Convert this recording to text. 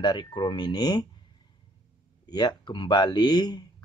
Dari Chrome ini ya, kembali.